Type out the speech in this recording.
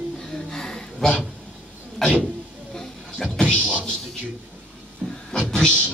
Va. Allez. La puissance de Dieu. La puissance.